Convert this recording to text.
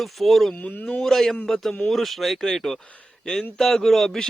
4, 383 strike rate. ಎಂತ ಗುರು ಅಭಿಷೇಕ್.